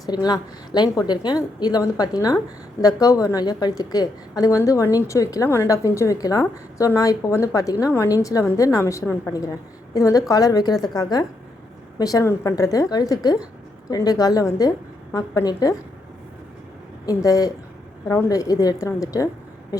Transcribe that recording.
சரிங்களா? லைன் போட்டிருக்கேன். இதில் வந்து பார்த்திங்கன்னா இந்த கர்வ் வரணும் இல்லையா கழுத்துக்கு, அது வந்து 1 இன்ச்சும் வைக்கலாம், 1.5 இன்ச்சும் வைக்கலாம். ஸோ நான் இப்போ வந்து பார்த்திங்கன்னா 1 இன்ச்சில் வந்து நான் மெஷர்மெண்ட் பண்ணிக்கிறேன். இது வந்து காலர் வைக்கிறதுக்காக மெஷர்மெண்ட் பண்ணுறது. கழுத்துக்கு 2 காலில் வந்து மார்க் பண்ணிவிட்டு இந்த ரவுண்டு இது எடுத்துகிட்டு வந்துட்டு.